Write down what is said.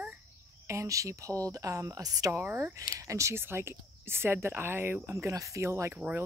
And she pulled a star, and she's like, said that I am gonna feel like royalty.